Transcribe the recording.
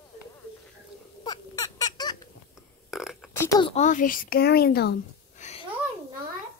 Take those off, you're scaring them. No, I'm not.